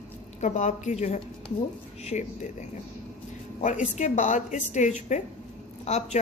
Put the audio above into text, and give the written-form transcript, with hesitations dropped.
कबाब की जो है वो शेप दे देंगे। और इसके बाद इस स्टेज पे आप।